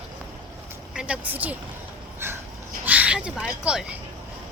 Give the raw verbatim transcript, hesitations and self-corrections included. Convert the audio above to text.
아니, 나 굳이 하지 말걸.